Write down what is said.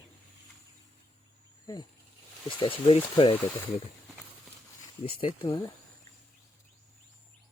दिसतं अशी बरीच फळं आहेत आता. हे बघा, दिसत आहेत तुम्हाला?